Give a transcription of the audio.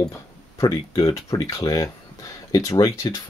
Pretty good, pretty clear. It's rated